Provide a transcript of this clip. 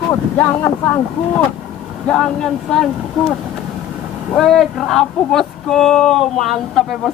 Jangan sangkut, jangan sangkut. Weh, kerapu bosku, mantap ya bos.